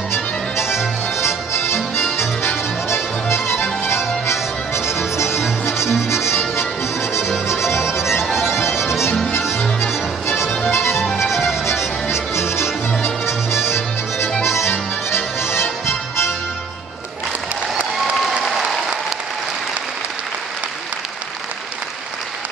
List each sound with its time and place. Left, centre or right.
0.1 s music: left
3.5 s music: left
4.3 s music: left
10.6 s music: left
18.4 s applause: centre